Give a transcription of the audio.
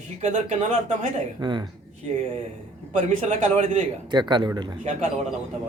ही colour कणाला आलता माहित आहे का? हां. हे परमेश्वरला कालवाड दिले का? त्या कालवडाला. ह्या कालवाडाला होता.